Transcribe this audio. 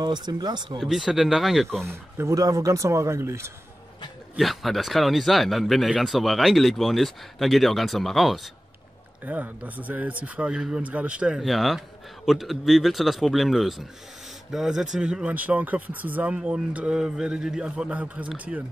Aus dem Glas raus. Wie ist er denn da reingekommen? Der wurde einfach ganz normal reingelegt. Ja, das kann doch nicht sein. Dann, wenn er ganz normal reingelegt worden ist, dann geht er auch ganz normal raus. Ja, das ist ja jetzt die Frage, die wir uns gerade stellen. Ja, und wie willst du das Problem lösen? Da setze ich mich mit meinen schlauen Köpfen zusammen und werde dir die Antwort nachher präsentieren.